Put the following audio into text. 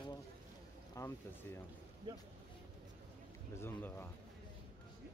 Amt ist hier. Ja. Besonderer.